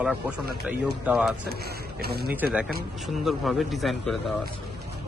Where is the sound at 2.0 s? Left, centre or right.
Right.